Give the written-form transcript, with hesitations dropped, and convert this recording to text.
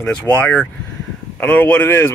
And this wire, I don't know what it is,